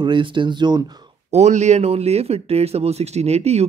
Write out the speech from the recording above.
Resistance zone. Only and only if it trades above 1680, you